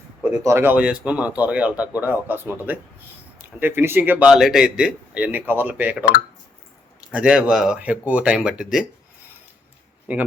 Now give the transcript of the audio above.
కొద్దిగా త్వరగా అవ చేసుకుని మనం త్వరగా వెళ్ళటానికి కూడా అవకాశం ఉంటుంది. అంటే ఫినిషింగే బాగా లేట్ అయ్యిద్ది, అవన్నీ కవర్లు పేకడం అదే ఎక్కువ టైం పట్టిద్ది. ఇంకా.